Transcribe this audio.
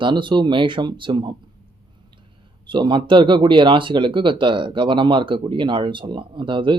தனுசு, மேஷம், சிம்மம். ஸோ மற்ற இருக்கக்கூடிய ராசிகளுக்கு கவனமாக இருக்கக்கூடிய நாள்னு சொல்லலாம். அதாவது